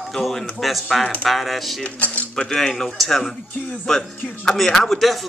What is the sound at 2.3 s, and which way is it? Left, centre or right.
Speech, centre.